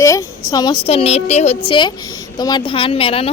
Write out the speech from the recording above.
সমস্ত নেটে হচ্ছে তোমার ধান মেলানো।